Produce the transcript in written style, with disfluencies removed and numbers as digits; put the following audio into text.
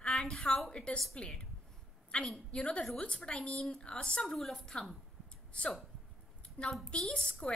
and how it is played. I mean, you know the rules, but I mean some rule of thumb. So now these squares.